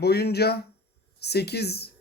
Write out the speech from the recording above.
Boyunca 8.